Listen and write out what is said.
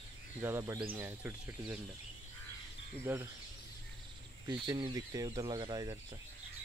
ज़्यादा बड़े नहीं आए, छोटे छोटे झंडे। इधर पीछे नहीं दिखते, उधर लग रहा है इधर पे।